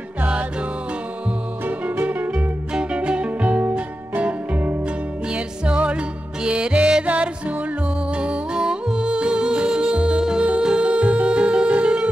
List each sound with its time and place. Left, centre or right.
2.3 s music: centre